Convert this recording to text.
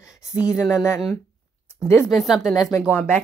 season or nothing. This been something that's been going back.